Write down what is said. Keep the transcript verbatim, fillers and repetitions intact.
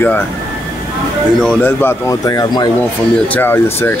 Guy. You know, that's about the only thing I might want from the Italian section.